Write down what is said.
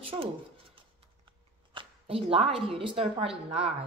Truth. They lied here. This third party lied.